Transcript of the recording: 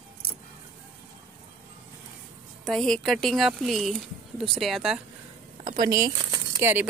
तर हे कटिंग आपली दुसरे आता आपण हे कॅरी.